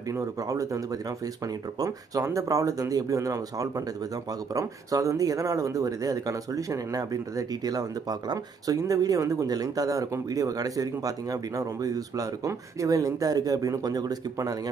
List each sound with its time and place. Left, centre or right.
0.1 s speech: right